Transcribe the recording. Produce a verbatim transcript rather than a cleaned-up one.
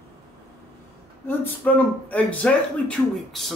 It's been exactly two weeks.